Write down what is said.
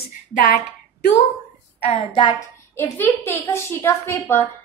That if we take a sheet of paper